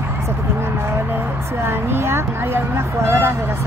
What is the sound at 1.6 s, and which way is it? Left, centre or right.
Speech, right.